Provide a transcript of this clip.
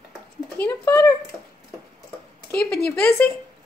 Some peanut butter? Keeping you busy?